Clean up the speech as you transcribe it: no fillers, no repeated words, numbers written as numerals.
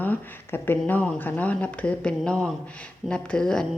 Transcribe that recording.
ก็เป็นน้องค่ะเนาะนับถือเป็นน้อง นับถืออัน